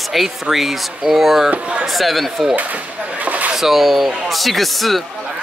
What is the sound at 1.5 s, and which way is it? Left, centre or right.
Speech, right.